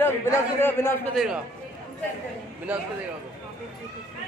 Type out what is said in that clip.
बिना उसके देगा, बिना उसके देगा, बिना उसके देगा।